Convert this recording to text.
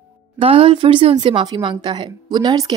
दागल फिर से उनसे माफी मांगता है। वो नर्स।